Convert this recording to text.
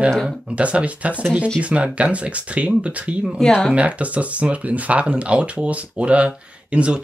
Ja, und das habe ich tatsächlich diesmal ganz extrem betrieben und gemerkt, dass das zum Beispiel in fahrenden Autos oder in so